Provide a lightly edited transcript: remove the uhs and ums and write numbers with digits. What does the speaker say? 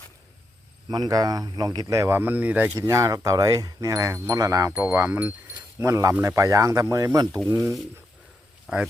มันก็ลองคิดเลยว่ามันนี่ได้กินหญ้าสักเท่าไรเนี่ยแหละหมดละลาเพราะว่ามันเหมือนลำในป่ายางแต่มันเหมือนถุง ไอ้